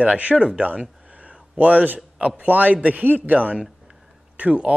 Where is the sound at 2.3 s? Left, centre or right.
Right.